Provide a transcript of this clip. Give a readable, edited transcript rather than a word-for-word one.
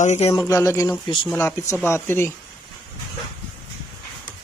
Lagi kayo maglalagay ng fuse malapit sa battery.